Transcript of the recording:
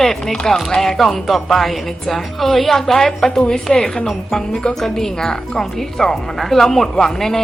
ร็จในกล่องแรกกล่องต่อไปนะจ๊ะเฮ้ยอยากได้ประตูวิเศษขนมปังไม่ก็กระดิ่งอะกล่องที่สองอะนะคือเราหมดหวังแน่